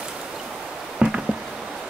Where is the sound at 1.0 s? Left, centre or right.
Centre.